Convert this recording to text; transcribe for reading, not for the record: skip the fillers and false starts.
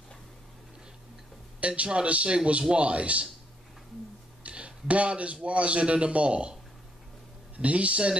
and try to say was wise. God is wiser than them all. And he sent